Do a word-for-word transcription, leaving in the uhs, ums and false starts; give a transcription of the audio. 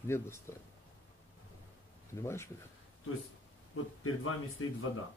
Недостойно. Понимаешь меня? То есть вот перед вами стоит вода.